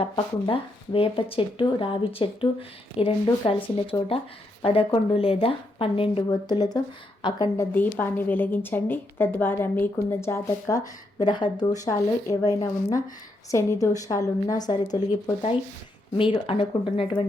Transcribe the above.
తప్పకుండా వేప చెట్టు, రావి చెట్టు ఈ రెండు కలిసిన చోట 11 లేదా 12 ఒత్తులతో అఖండ దీపాన్ని వెలిగించండి. తద్వారా మీకున్న జాతక గ్రహ దోషాలు ఏవైనా ఉన్నా, శని దోషాలు ఉన్నా సరే తొలగిపోతాయి. మీరు అనుకుంటున్నటువంటి.